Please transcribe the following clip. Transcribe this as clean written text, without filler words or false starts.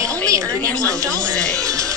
Only earn you $1.